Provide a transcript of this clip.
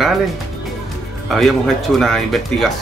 Habíamos hecho una investigación.